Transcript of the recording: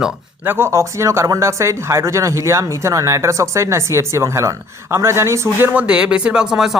দেখো, অক্সিজেন ও carbon dioxide, hydrogen ও helium, methane ও nitrous oxide, না CFC এবং হ্যালন। আমরা জানি সূর্যের মধ্যে বেশিরভাগ সময়।